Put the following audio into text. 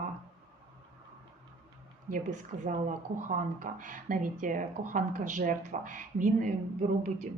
Я би сказала, коханка, навіть коханка-жертва. Він робить.